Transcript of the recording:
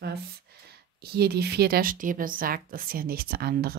Was hier die Vier der Stäbe sagt, ist ja nichts anderes.